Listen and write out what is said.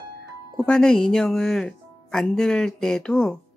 코바늘 인형을 만들 때도